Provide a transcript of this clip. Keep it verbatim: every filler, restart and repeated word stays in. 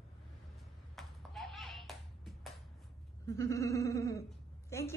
Thank you.